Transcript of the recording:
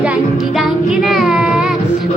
Dangidangina.